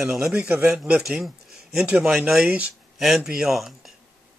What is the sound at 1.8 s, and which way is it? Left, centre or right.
Speech, right.